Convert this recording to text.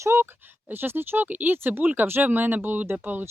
Чесничок і цибулька вже в мене буде.